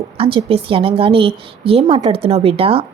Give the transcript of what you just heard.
అని చెప్పేసి అనగానే, ఏం మాట్లాడుతున్నావు బిడ్డ?